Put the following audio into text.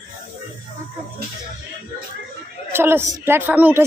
চলো প্ল্যাটফর্মে উঠে।